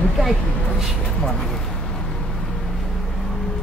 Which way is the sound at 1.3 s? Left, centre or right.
Centre.